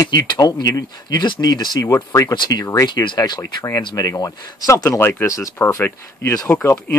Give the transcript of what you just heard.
You just need to see what frequency your radio is actually transmitting on. Something like this is perfect. You just hook up.